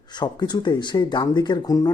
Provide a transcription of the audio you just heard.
সব কিছুতেই সেই ডান দিকের ঘূর্ণন।